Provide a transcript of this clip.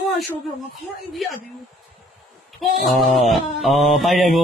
ရှော့ပြောငါခေါင်းမပြသေးဘူး။ အော်ပိုက်တယ်။